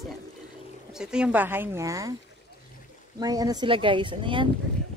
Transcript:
Yan. So, ito yung bahay niya. May ano sila guys. Ano yan?